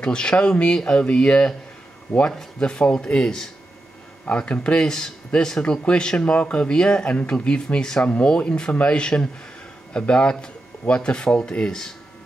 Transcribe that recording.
It'll show me over here what the fault is. I can press this little question mark over here and it'll give me some more information about what the fault is.